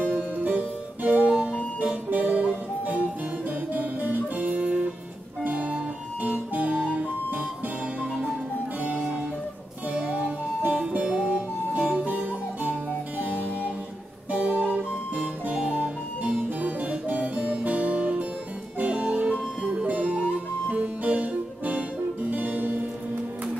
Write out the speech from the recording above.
(no speech)